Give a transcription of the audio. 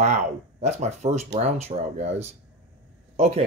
Wow, that's my first brown trout, guys. Okay.